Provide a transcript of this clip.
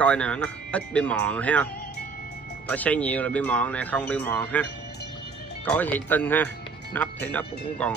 Coi nè, nó ít bị mòn ha. Tại xây nhiều là bị mòn nè, không bị mòn ha. Cối thị tinh ha, nắp thì nắp cũng còn.